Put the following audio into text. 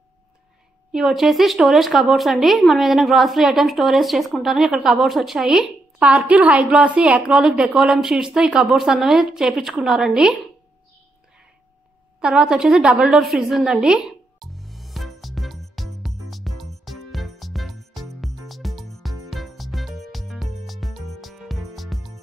ఇవి వచ్చేసి storage cupboards అండి. మనం ఏదైనా grocery item storage చేసుకుంటానికి ఇక్కడ కబోర్డ్స్ వచ్చాయి. Sparkle high glossy acrylic Decolam షీట్స్తో ఈ కబోర్డ్స్ అనేవి చేపించుకున్నారండి. తర్వాత వచ్చేసి double door fridge ఉందండి.